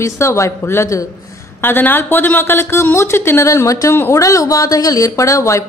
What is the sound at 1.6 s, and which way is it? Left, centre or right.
Speech, left.